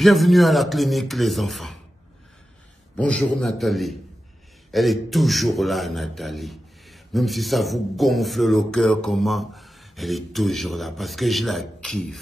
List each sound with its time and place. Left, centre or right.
0.0 s a man's voice: centre
3.0 s a man's voice: centre